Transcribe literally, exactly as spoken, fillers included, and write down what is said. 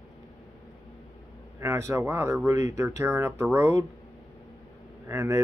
And I said, wow, they're really, they're tearing up the road. And they